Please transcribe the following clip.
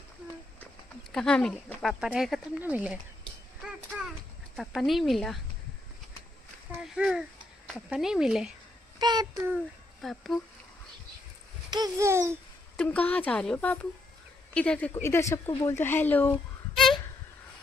कहाँ मिलेगा? पापा रहेगा तब ना मिलेगा। पापा नहीं मिला, पापा नहीं मिले। बापू तुम कहाँ जा रहे हो बाबू? इधर देखो, इधर सबको बोल दो हेलो।